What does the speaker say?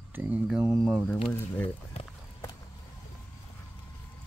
Dang going motor, where's it at?